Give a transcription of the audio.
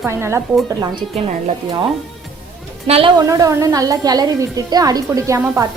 ஃபைனலாக போட்டுடலாம் சிக்கன் எல்லாத்தையும். நல்லா ஒன்றோட ஒன்று நல்லா கிளறி விட்டுட்டு அடி பிடிக்காமல் பார்த்து.